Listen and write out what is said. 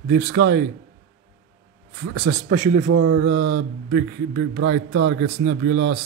Deep sky, especially for big, big bright targets, nebulas.